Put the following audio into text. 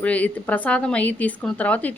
ప్రసాదం అయ్యి తీసుకున్న తర్వాత.